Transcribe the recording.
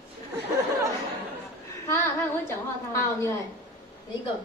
他很会讲话，他。好，你来，你一个。